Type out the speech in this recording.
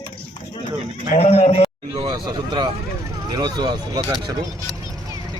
Madam గారిని. స్వతంత్ర దినోత్సవ శుభాకాంక్షలు.